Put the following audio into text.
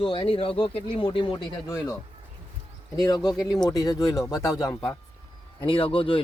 જો એની રગો કેટલી મોટી મોટી છે જોઈ લો. એની રગો કેટલી મોટી છે જોઈ લો, બતાવજો આમપા. એની રગો જોઈ.